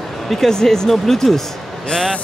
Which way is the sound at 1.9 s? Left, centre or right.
Left.